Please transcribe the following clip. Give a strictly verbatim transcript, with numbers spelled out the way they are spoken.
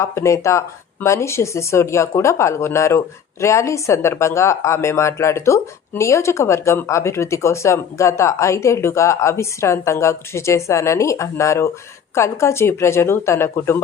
ఆప్ నేత మనీష్ సిసోడియా కూడా పాల్గొన్నారు. ర్యాలీ సందర్భంగా ఆమె మాట్లాడుతూ, నియోజకవర్గం అభివృద్ధి కోసం గత ఐదేళ్లుగా అవిశ్రాంతంగా కృషి చేశానని అన్నారు. కల్కాజీ ప్రజలు తన కుటుంబ.